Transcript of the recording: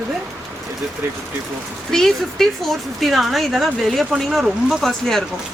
இது 350, 450. 350, 450 தான். ஆனால் இதெல்லாம் வெளியே போனீங்கன்னா ரொம்ப காஸ்ட்லியாக இருக்கும்.